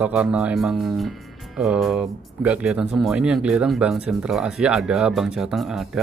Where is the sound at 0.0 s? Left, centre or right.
Centre.